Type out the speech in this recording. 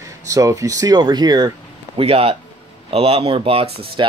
So if you see over here, we got a lot more boxes stacked.